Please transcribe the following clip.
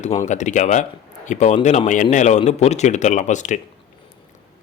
எடுத்துக்கோங்க கத்திரிக்காவை. இப்போ வந்து நம்ம எண்ணெயில் வந்து பொரிச்சு எடுத்துடலாம் ஃபஸ்ட்டு.